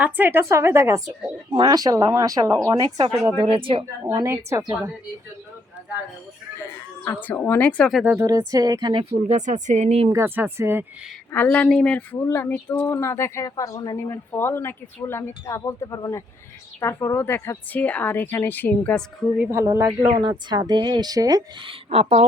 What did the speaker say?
আচ্ছা, এটা সফেদা গাছ। মাশাল্লাহ মাশাল্লাহ, অনেক সফেদা ধরেছে, অনেক সফেদা। আচ্ছা, অনেক সফেদা ধরেছে। এখানে ফুল গাছ আছে, নিম গাছ আছে। আল্লাহ, নিমের ফুল আমি তো না দেখাতে পারবো না, নিমের ফল নাকি ফুল আমি তা বলতে পারবো না, তারপরেও দেখাচ্ছি। আর এখানে শিম গাছ, খুবই ভালো লাগলো ওনার ছাদে এসে। আপাও।